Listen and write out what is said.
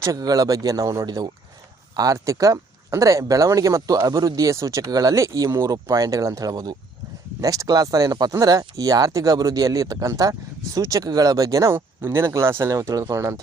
ಸೂಚಕಗಳ ಬಗ್ಗೆ ನಾವು ನೋಡಿದೆವು. ಆರ್ಥಿಕ ಅಂದರೆ ಬೆಳವಣಿಗೆ ಮತ್ತು ಅಭಿವೃದ್ಧಿಯ ಸೂಚಕಗಳಲ್ಲಿ ಈ ಮೂರು ಪಾಯಿಂಟ್ಗಳಂತ ಹೇಳ್ಬೋದು. ನೆಕ್ಸ್ಟ್ ಕ್ಲಾಸ್ನಲ್ಲಿ ಏನಪ್ಪ ಅಂತಂದ್ರೆ, ಈ ಆರ್ಥಿಕ ಅಭಿವೃದ್ಧಿಯಲ್ಲಿ ಇರ್ತಕ್ಕಂಥ ಸೂಚಕಗಳ ಬಗ್ಗೆ ನಾವು ಮುಂದಿನ ಕ್ಲಾಸಲ್ಲಿ ನಾವು ತಿಳಿದುಕೊಳ್ಳೋಣ ಅಂತ.